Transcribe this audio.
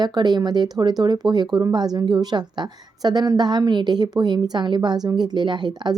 कढईमध्ये थोडे थोडे पोहे करून भाजून घेऊ शकता. साधारण 10 मिनिटे हे पोहे मी चांगले भाजून घेतलेले आहेत. अजून.